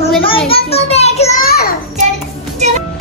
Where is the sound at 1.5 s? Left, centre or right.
Left.